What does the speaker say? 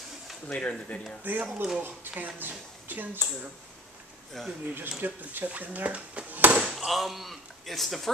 Later in the video. They have a little tins here. Yeah. And you just dip the tip in there. It's the first.